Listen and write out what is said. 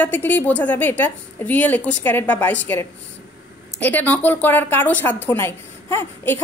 দেখলেই বোঝা যাবে এটা রিয়েল 21 ক্যারেট বা 22 ক্যারেট। এটা নকল করার কারো সাধ্য নাই। হ্যাঁ।